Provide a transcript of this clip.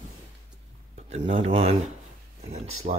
Put the nut on and then slide.